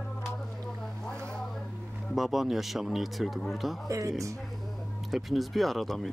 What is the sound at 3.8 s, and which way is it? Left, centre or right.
Speech, right.